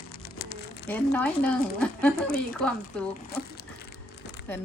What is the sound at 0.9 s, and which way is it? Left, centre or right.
Speech, centre.